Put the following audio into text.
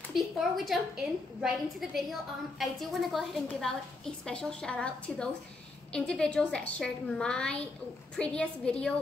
Before we jump in right into the video, I do want to go ahead and give out a special shout out to those individuals that shared my previous video.